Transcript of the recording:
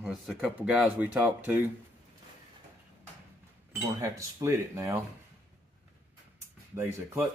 With a couple guys we talked to, we're gonna have to split it now. There's a clutch.